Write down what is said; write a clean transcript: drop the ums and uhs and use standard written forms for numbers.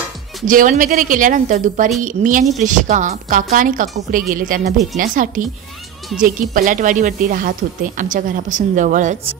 जेवण वगैरे केल्यानंतर दुपारी मी आणि प्रिशिका काका आणि काकूकडे गेले त्यांना भेटण्यासाठी, जे की पलाटवाडीवरती राहत होते, आमच्या घरापासून जवळच.